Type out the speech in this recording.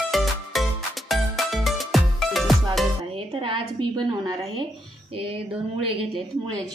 स्वागत आहे. तर आज मी बनवणार आहे हे दोन मुळे घेतलेत, मुळ्याची.